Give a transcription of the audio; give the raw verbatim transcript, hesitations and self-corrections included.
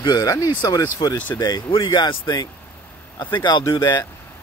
Good. I need some of this footage today. What do you guys think? I think I'll do that.